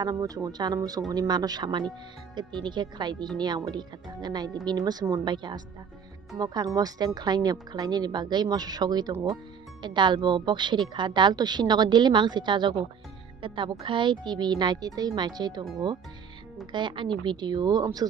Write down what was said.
Chana muchungo, chana muchungo hinui mano samani, hwnkhe tini khe khlaidi hinui ang bo rikha ta, hwnkhe naidi bini mwswk munbaikha asta. Omo khe ang mosdeng khlainani bagwi moso sogwi tongo. Dal bo boksi rikha, dal to sini nogo daily mang se chajago. Hwnkhe tabuk khai TV naitwtwi mai chai tongo. Hwnkhe ani video amswk.